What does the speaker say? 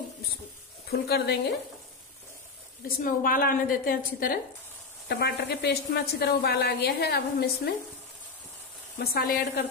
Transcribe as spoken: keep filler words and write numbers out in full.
Full कर देंगे। इसमें उबाल आने देते हैं अच्छी तरह। टमाटर के पेस्ट में अच्छी तरह उबाल आ गया है। अब हम इसमें मसाले ऐड करते।